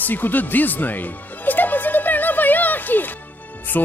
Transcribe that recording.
De Disney. Estamos indo para Nova York! Sou